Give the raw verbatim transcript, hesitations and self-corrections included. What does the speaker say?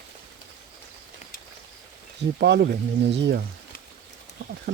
ရေပါလို့လေမြင်မြင်ကြီးရ။